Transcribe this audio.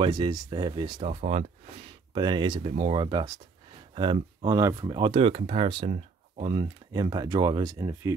Always is the heaviest I find, but then it is a bit more robust. I know from it, I'll do a comparison on impact drivers in the future.